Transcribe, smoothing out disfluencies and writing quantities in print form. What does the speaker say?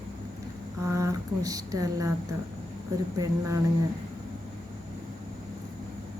ആർക്കും ഇഷ്ടമല്ലാത്ത ഒരു പെണ്ണാണ് ഞാൻ.